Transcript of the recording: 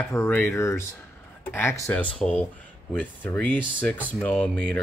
Evaporator's access hole with 3 6mm.